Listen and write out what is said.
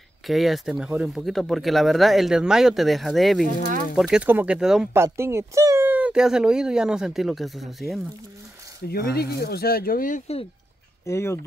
Que ella mejore un poquito, porque la verdad el desmayo te deja débil. Porque es como que te da un patín y te hace el oído y ya no sentí lo que estás haciendo. Yo vi que, o sea, yo vi que ellos.